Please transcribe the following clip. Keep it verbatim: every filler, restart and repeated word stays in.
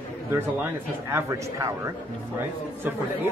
There's a line that says average power, right? So for the